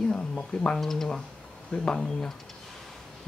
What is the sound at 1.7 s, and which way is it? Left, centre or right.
Speech, centre.